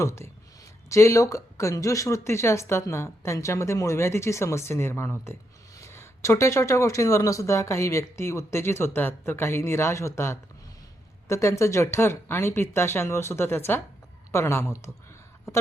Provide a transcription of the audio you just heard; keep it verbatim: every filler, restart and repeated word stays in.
होते. जे लोक कंजूष वृत्तीचे असतात ना, त्यांच्यामध्ये मूळव्याधीची समस्या निर्माण होते. छोट्या छोट्या गोष्टींवरनं सुद्धा काही व्यक्ती उत्तेजित होतात तर काही निराश होतात, तर त्यांचं जठर आणि पित्ताशयांवर सुद्धा त्याचा परिणाम होतो. आता.